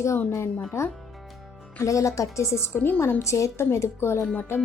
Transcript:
ఉన్నాయన్నమాట. అలాగే ఇలా కట్ చేసేసుకుని మనం చేత్తో మెదుపుకోవాలన్నమాట.